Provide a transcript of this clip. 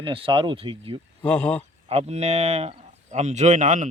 અને સારું થઈ ગયું. હા હા. આપને આમ જોઈને આનંદ.